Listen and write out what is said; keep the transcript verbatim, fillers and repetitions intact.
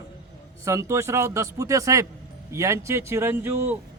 संतोषराव दसपुते साहेब यांचे चिरंजीव.